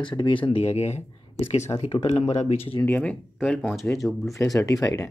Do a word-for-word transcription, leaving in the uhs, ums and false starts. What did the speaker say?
Certification दिया गया है। इसके साथ ही total number of beaches India में ट्वेल्व पहुंच गए जो blue flag certified हैं।